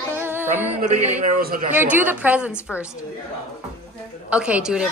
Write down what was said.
From the beginning there was a Joshua. Here, do the presents first. Okay, do it.